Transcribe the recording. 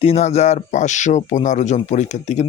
3515 জন পরীক্ষার্থী। কিন্তু।